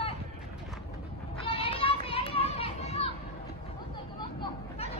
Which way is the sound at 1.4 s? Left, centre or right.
Centre.